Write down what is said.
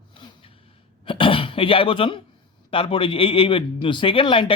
এই যে আই বচন, তারপরে এই সেকেন্ড লাইনটা।